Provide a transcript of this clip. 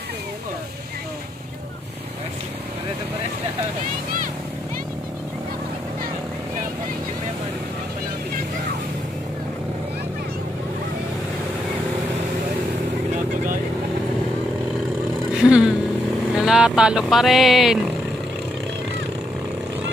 Wala, talo pa rin.